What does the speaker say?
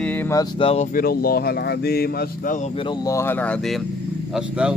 Astaghfirullahaladzim, astaghfirullahaladzim.